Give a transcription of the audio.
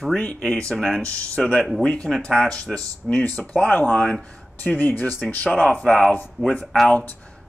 3/8 of an inch so that we can attach this new supply line to the existing shutoff valve without